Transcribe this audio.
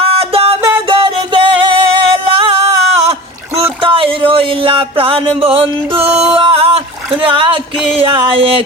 মেঘের বেলা, কোথায় রইলা প্রাণ বন্ধুয়া রাখিয়া।